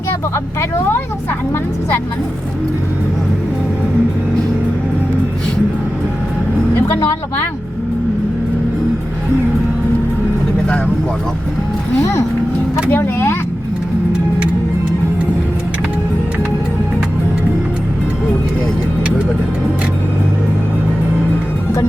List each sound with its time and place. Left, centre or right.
6.7 s speech: left
12.9 s speech: left